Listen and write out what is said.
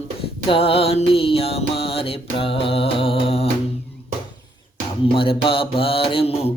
জানি আমার প্রাণ। আমার বাবার মুখ।